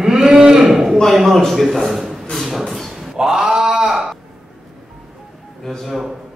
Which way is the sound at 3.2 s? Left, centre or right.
Centre.